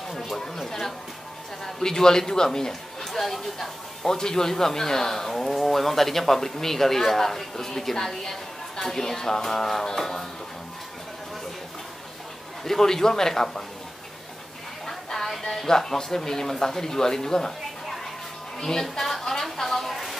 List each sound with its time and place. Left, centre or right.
0.4 s a man's voice: centre
3.1 s speech: centre
4.0 s speech: centre
12.6 s speech: centre
14.9 s music: centre
15.3 s speech: centre
18.6 s speech: centre